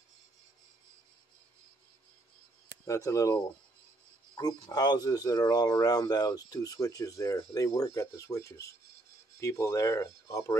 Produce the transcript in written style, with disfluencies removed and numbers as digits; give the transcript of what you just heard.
That's a little group of houses that are all around those two switches there. They work at the switches. People there operate.